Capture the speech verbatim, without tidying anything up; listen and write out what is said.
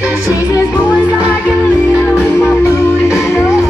She says, boys, I can live with my booty.